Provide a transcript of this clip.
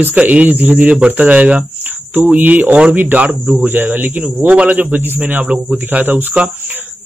इसका एज धीरे धीरे बढ़ता जाएगा तो ये और भी डार्क ब्लू हो जाएगा। लेकिन वो वाला जो बजीज मैंने आप लोगों को दिखाया था उसका